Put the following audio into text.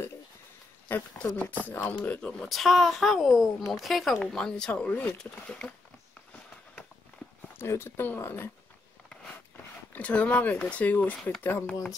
애프터눈 아무래도 뭐 차하고 뭐 케이크하고 많이 잘 어울리겠죠, 저쪽은. 어쨌든 간에 저렴하게 이제 즐기고 싶을 때 한번.